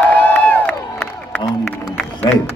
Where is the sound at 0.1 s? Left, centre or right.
Centre.